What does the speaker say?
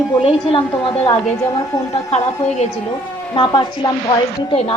বলেইছিলাম তোমাদের আগে যে আমার ফোনটা খারাপ হয়ে গেছিলো, না পারছিলাম ভয়েস দিতে, না।